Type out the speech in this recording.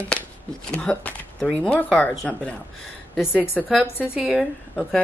Three more cards jumping out. The Six of Cups is here. Okay.